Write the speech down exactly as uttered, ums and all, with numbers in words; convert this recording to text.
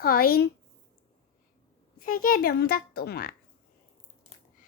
거인. 세계 명작 동화.